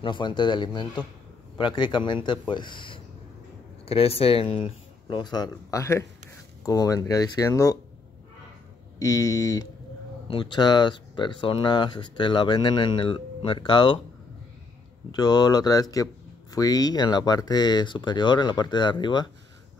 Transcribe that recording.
Una fuente de alimento. Prácticamente pues crece en lo salvaje, como vendría diciendo, y muchas personas la venden en el mercado. Yo la otra vez que fui en la parte superior, en la parte de arriba,